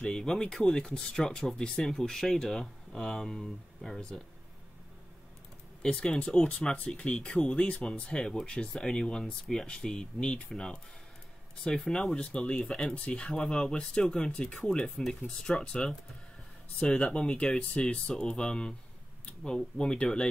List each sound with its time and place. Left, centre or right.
0.0 s speech: centre
5.8 s speech: centre